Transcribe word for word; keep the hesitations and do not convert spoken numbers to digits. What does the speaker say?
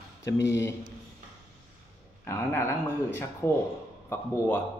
จะมี อ่างล้างหน้าล้างมือชักโครกฝักบัว